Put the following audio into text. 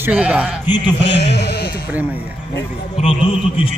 Lugar. Quinto prêmio. Quinto prêmio aí, vamos ver. Produto que